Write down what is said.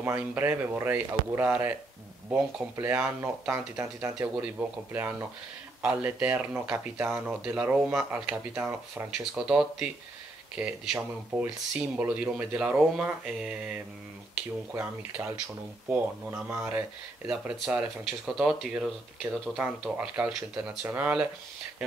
Ma in breve vorrei augurare buon compleanno, tanti tanti tanti auguri di buon compleanno all'eterno capitano della Roma, al capitano Francesco Totti, che diciamo è un po' il simbolo di Roma e della Roma, e chiunque ami il calcio non può non amare ed apprezzare Francesco Totti, che ha dato tanto al calcio internazionale.